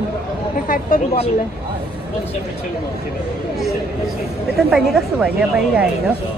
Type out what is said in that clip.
คล้ายๆต้นบอนเลย Once every 2 months. ไอ้ต้นใบนี้ก็สวยเนี่ยใบใหญ่เนาะ